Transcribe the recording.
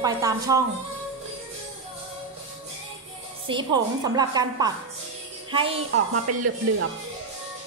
ไปตามช่อง สีผงสำหรับการปัด ให้ออกมาเป็นเหลือบๆ